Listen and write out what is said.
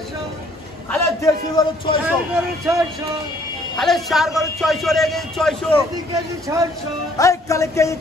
খালে দেশি গরু 600, খালে সার গরু 600 রে, 600। এই কালে কেজি।